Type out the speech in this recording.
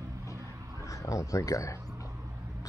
I don't think I